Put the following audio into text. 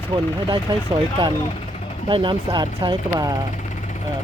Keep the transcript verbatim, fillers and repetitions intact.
ชนให้ได้ใช้สอยกัน ได้น้ำสะอาดใช้กว่าเอ่อ